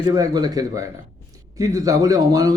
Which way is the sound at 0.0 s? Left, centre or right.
Centre.